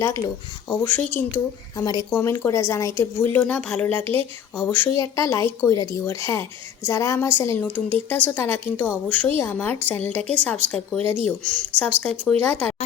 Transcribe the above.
লাগলো অবশ্যই কিন্তু আমারে কমেন্ট করে জানাইতে ভুললো না। ভালো লাগলে অবশ্যই একটা লাইক কইরা দিও। আর হ্যাঁ, যারা আমার চ্যানেল নতুন দেখতাছো তারা কিন্তু অবশ্যই আমার চ্যানেলটাকে সাবস্ক্রাইব কইরা দিও। সাবস্ক্রাইব কইরা তার।